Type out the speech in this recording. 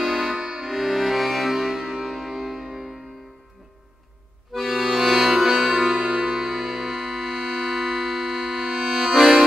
(no speech)